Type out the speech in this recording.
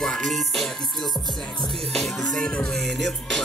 Swap me, slappy, still some sack stiff niggas. Ain't no way in if.